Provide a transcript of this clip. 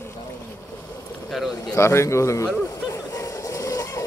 கரை எங்கே போகுதுங்க?